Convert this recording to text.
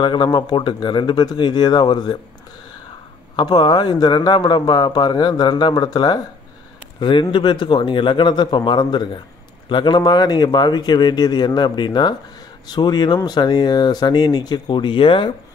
லக்னமாக போட்டுக்குங்க. ரெண்டு பேர்த்துக்கும் இதே தான் வருது. அப்போ இந்த ரெண்டாம் இடம் பாருங்கள். இந்த ரெண்டாம் இடத்துல ரெண்டு பேர்த்துக்கும் நீங்கள் லக்னத்தை இப்போ மறந்துடுங்க. லக்னமாக நீங்கள் பாவிக்க வேண்டியது என்ன அப்படின்னா, சூரியனும் சனியும் நிற்கக்கூடிய